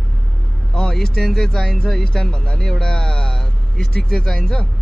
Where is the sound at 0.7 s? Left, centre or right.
Centre.